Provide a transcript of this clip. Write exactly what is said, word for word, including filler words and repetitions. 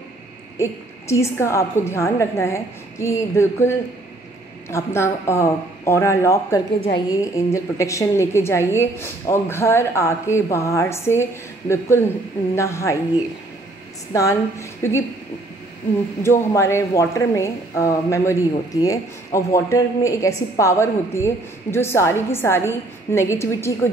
एक चीज़ का आपको ध्यान रखना है कि बिल्कुल अपना ऑरा लॉक करके जाइए, एंजल प्रोटेक्शन लेके जाइए और घर आके बाहर से बिल्कुल नहाइए, स्नान, क्योंकि जो हमारे वाटर में मेमोरी होती है और वाटर में एक ऐसी पावर होती है जो सारी की सारी नेगेटिविटी को।